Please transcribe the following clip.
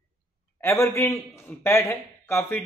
Evergreen pad है, काफी।